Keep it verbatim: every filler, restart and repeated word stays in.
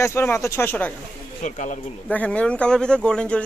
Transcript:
Price পড়ে মাত্র ছয়শো টাকা। কালারগুলো। দেখেন, মেরুন কালার ভিতরে গোল্ডেন জরি।